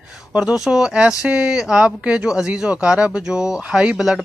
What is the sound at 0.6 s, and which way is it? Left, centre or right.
Speech, centre.